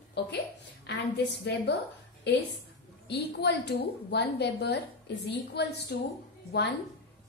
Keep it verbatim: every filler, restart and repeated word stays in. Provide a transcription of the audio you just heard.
Okay, and this Weber is equal to one Weber is equals to one.